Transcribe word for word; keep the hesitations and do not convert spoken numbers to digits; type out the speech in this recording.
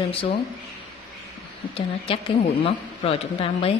Xuống cho nó chắc cái mũi móc rồi chúng ta mới.